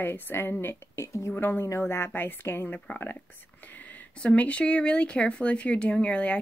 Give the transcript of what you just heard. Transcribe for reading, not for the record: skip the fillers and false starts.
And you would only know that by scanning the products. So make sure you're really careful if you're doing early.